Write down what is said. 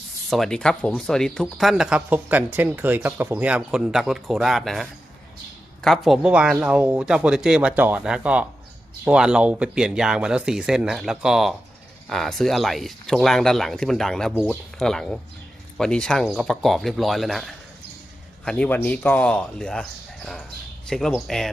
สวัสดีครับผมสวัสดีทุกท่านนะครับ พบกันเช่นเคยครับกับผมพี่อาร์มคนรักรถโคราชนะฮะ ครับผมเมื่อวานเอาเจ้าโปรเจมาจอดนะฮะก็เมื่อวานเราไปเปลี่ยนยางมาแล้ว4เส้นนะแล้วก็ ซื้ออะไหล่ช่วงล่างด้านหลังที่มันดังนะบูทข้างหลัง วันนี้ช่างก็ประกอบเรียบร้อยแล้วนะ คันนี้วันนี้ก็เหลือ เช็คระบบแอร์